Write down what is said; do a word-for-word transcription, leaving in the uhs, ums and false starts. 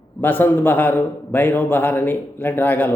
బసంత్ బహారు, భైరవ్ బహార్ అని ఇలాంటి రాగాలు.